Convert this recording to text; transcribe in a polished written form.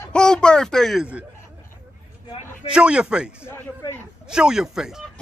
Whose birthday is it? Show your face. Show your face.